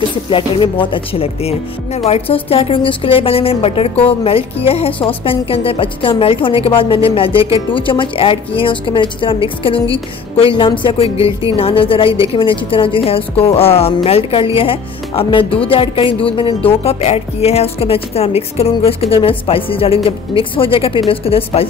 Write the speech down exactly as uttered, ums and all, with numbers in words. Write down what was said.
से प्लेटर में बहुत अच्छे लगते हैं। मैं व्हाइट सॉस तैयार करूँगी। उसके लिए मैंने मैंने बटर को मेल्ट किया है सॉस पैन के अंदर। अच्छी तरह मेल्ट होने के बाद मैंने मैदे के टू चम्मच ऐड किए हैं। उसको मैं अच्छी तरह मिक्स करूँगी, कोई लम्स या कोई गिल्टी ना नजर आई। देखिए मैंने अच्छी तरह जो है उसको आ, मेल्ट कर लिया है। अब मैं दूध ऐड करी, दूध मैंने दो कप ऐड किए हैं। उसको मैं अच्छी तरह मिक्स करूँगी। उसके अंदर मैं स्पाइसेस डालूंगी। जब मिक्स हो जाएगा फिर मैं उसके अंदर स्पाइसेस।